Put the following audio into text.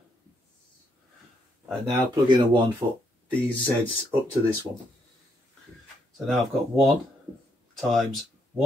And now plug in a 1 for these z's up to this one. So now I've got 1 times 1.